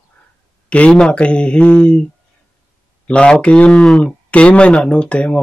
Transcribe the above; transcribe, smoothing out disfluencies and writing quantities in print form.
Keimah ka hi hi. Lau kei un, keimah in ah note hong